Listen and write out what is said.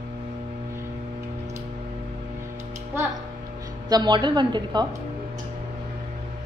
What? The model बन के दिखाओ।